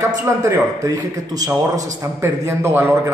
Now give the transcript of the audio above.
Cápsula anterior te dije que tus ahorros están perdiendo valor.